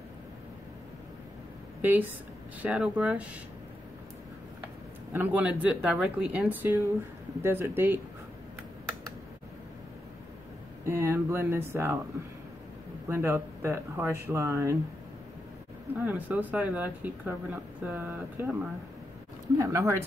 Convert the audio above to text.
Base shadow brush. And I'm going to dip directly into Desert Date and blend this out. Blend out that harsh line. I am so sorry that I keep covering up the camera. I'm having a hard